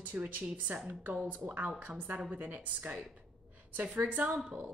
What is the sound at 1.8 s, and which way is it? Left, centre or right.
A woman's voice, right.